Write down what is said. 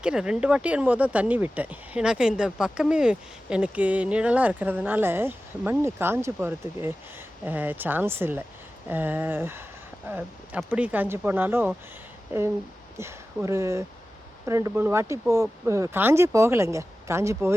2 வாட்டி என்னமோ தான் தண்ணி விட்டேன். ஏன்னாக்கா இந்த பக்கமே எனக்கு நிழலாக இருக்கிறதுனால மண் காஞ்சி போகிறதுக்கு சான்ஸ் இல்லை. அப்படி காஞ்சி போனாலும் ஒரு 2-3 வாட்டி காஞ்சி போகலைங்க. காஞ்சி போய்.